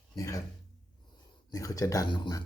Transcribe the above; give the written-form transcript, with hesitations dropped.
นี่ครับ นี่เขาจะดันออกมา